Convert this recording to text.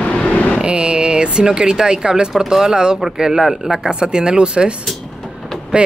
Sino que ahorita hay cables por todo lado porque la casa tiene luces.